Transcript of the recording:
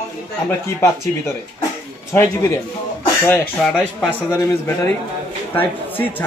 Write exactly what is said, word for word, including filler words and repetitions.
আমরা কি পাচ্ছি ভিতরে। ছয় জিবি র্যাম, ছয় একশো আঠাইশ, পাঁচ হাজার mAh battery, type C.